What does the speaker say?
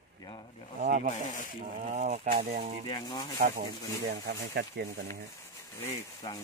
เดี๋ยวเอาสีใหม่ให้ เอาสีใหม่ อ๋อ ปากกาแดง สีแดงเนาะ ให้ ครับผม ชัดเจนกว่านี้ สีแดงครับ ให้ชัดเจนกว่านี้ฮะ เลขสั่ง